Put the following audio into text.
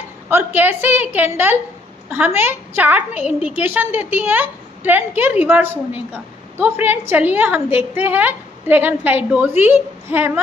और कैसे ये कैंडल हमें चार्ट में इंडिकेशन देती है ट्रेंड के रिवर्स होने का। तो फ्रेंड चलिए हम देखते हैं dragon fly doji, hammer.